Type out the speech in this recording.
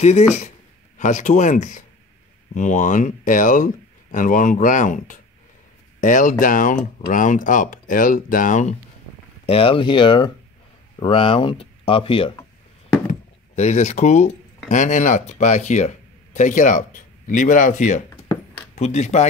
See this? Has two ends. One L and one round. L down, round up. L down, L here, round up here. There is a screw and a nut back here. Take it out. Leave it out here. Put this back.